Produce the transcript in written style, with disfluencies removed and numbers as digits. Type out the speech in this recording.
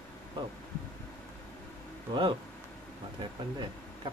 Whoa. Whoa! What happened there?